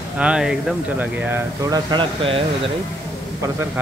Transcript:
हाँ एकदम चला गया, थोड़ा सड़क पे है उधर ही परसर।